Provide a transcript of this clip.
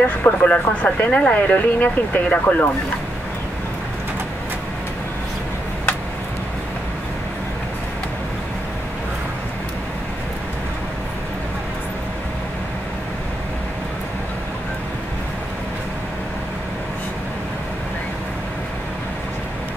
Por volar con Satena, la aerolínea que integra Colombia.